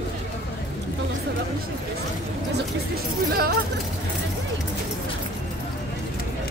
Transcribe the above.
Comment ça va?